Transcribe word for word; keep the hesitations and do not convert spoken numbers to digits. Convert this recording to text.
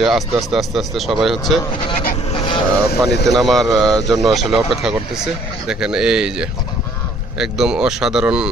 আস্তে আস্তে আস্তে আস্তে সবাই হচ্ছে পানিতে নামার জন্য আসলে অপেক্ষা করতেছে। দেখেন এই যে একদম অসাধারণ।